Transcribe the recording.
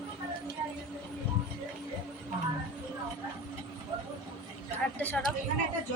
একটা সরো। এখানে একটা।